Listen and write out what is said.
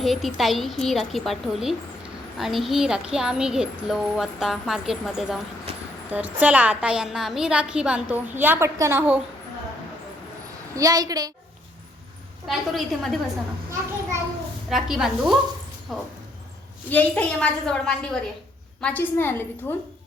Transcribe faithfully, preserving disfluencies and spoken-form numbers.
हे ती ताई ही राखी पाठवली आणि ही राखी आम्ही घेतलो आता मार्केटमध्ये जाऊन. तर चला, आता यांना आम्ही राखी बांधतो. या पटकन आहो, या इकडे. काय करू, इथे मध्ये बसा ना. राखी बांधू. हो, ये इथे ये, माझ्याजवळ मांडीवर ये. माचीस नाही आणले तिथून.